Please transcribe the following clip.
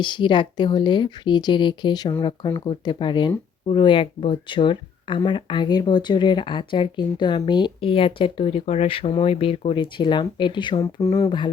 বেশি রাখতে হলে ফ্রিজে রেখে সংরক্ষণ করতে পারেন পুরো এক বছর। আমার আগের বছরের আচার কিন্তু আমি এই আচার তৈরি করার সময় বের করেছিলাম। এটি সম্পূর্ণ ভালো।